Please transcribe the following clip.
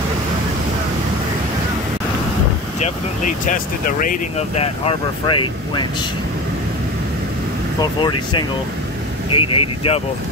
Definitely tested the rating of that Harbor Freight winch. 440 single, 880 double.